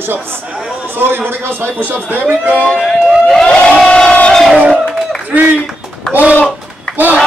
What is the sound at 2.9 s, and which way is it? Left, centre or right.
Speech, centre.